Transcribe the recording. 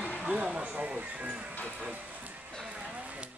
We almost always bring the bleach. Oh, really?